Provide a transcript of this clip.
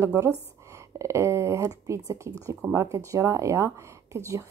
القرص. هاد البيتزا كي قلت لكم راه كتجي رائعة، كتجي.